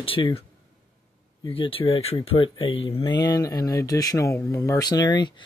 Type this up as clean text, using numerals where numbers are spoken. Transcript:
You get to actually put a man and an additional mercenary.